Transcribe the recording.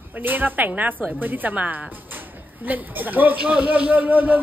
วันนี้เราแต่งหน้าสวยเพื่อที่จะมา เล่น Go, go, เร็วเร็วเร็วเร็ว.